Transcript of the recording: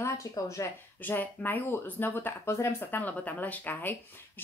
Miláčikov, že majú znovu, a pozriem sa tam, lebo tam lešká, hej,